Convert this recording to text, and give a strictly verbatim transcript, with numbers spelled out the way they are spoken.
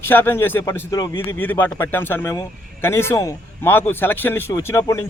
భిక్షాటన చేసే పరిస్థితిలో వీధి వీధి బాట పట్టాం సార్ మేము. కనీసం మాకు సెలక్షన్ లిస్ట్ వచ్చినప్పటి నుంచి.